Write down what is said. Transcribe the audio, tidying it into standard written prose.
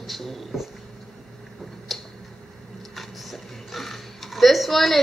Cheese. This one